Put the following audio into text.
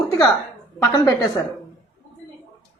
పూర్తిగా పక్కన పెట్టేశారు.